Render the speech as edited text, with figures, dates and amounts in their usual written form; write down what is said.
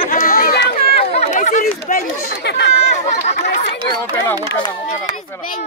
Mercedes Benz. Opelang, opelang, opelang, opelang.